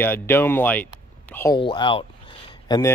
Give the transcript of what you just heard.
Dome light hole out. And then